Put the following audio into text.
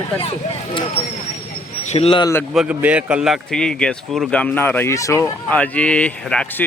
કરશે એ લોકો. છેલ્લા લગભગ 2 કલાકથી ગેસપુર ગામના રહીશો આજે રાક્ષી.